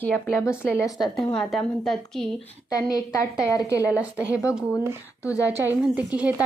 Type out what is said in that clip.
की आपल्या बसलेल्या असतात तेव्हा त्या म्हणतात की त्यांनी एक ताट तयार केलेलं असतं. हे बघून तुझाची आई म्हणते की हे ताट.